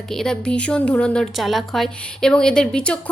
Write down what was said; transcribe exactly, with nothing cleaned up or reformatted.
এরা ভীষণ ধুরন্ধর, চালাক হয় এবং এদের বিচক্ষণ।